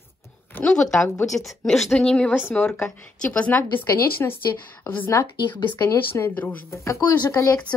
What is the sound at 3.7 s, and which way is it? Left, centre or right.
A woman's voice, left.